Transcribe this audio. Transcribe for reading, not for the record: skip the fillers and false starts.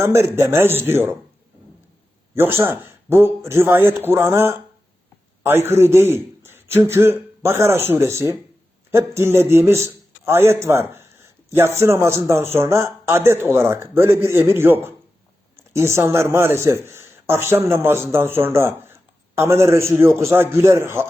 Peygamber demez diyorum. Yoksa bu rivayet Kur'an'a aykırı değil. Çünkü Bakara suresi hep dinlediğimiz ayet var. Yatsı namazından sonra adet olarak böyle bir emir yok. İnsanlar maalesef akşam namazından sonra Amener Resulü okusa güler.